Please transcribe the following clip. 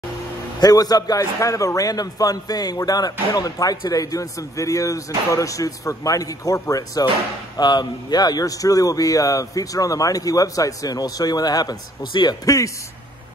Hey, what's up, guys? Kind of a random fun thing. We're down at Pendleton Pike today doing some videos and photo shoots for Meineke Corporate. So, yeah, yours truly will be featured on the Meineke website soon. We'll show you when that happens. We'll see you. Peace.